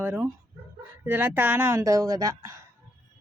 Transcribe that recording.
வரும். இதெல்லாம் தானாக வந்தவங்க தான்.